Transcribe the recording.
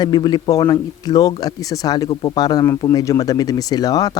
Bibili po ako ng itlog at isasali ko po para naman po medyo madami-dami sila.